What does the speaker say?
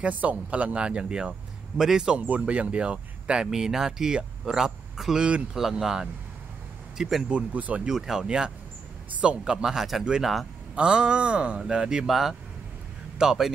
แค่ส่งพลังงานอย่างเดียว ไม่ได้ส่งบุญไปอย่างเดียว แต่มีหน้าที่รับคลื่นพลังงาน ที่เป็นบุญกุศลอยู่แถวเนี้ย ส่งกลับมาหาฉันด้วยนะ นะดีมะ ต่อไป